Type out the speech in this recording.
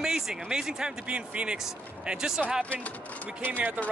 Amazing, amazing time to be in Phoenix. And it just so happened we came here at the